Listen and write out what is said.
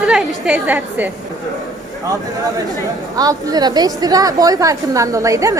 Liraymış teyze hepsi. 6 lira 5 lira. 6 lira 5 lira boy farkından dolayı değil mi?